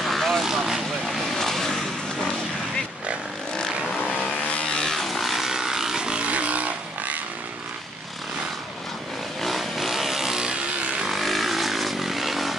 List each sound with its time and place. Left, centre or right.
0.0 s vehicle: centre
0.4 s vehicle: centre
1.3 s vehicle: centre
3.5 s vehicle: centre
4.5 s vehicle: left
4.8 s vehicle: centre
6.2 s vehicle: right
9.4 s vehicle: centre
10.5 s vehicle: right
11.1 s vehicle: centre